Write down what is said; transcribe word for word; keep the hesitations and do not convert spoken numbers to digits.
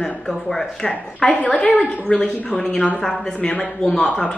Go for it. Okay. I feel like I like really keep honing in on the fact that this man like will not stop